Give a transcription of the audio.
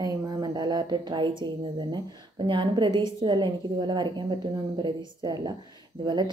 Time mandala art try ചെയ്യുന്നത് തന്നെ. അപ്പം ഞാനും പ്രതീക്ഷിച്ചതല്ല എനിക്കിതുപോലെ വരയ്ക്കാൻ പറ്റുമെന്നൊന്നും പ്രതീക്ഷിച്ചതല്ല. ഇതുപോലെ.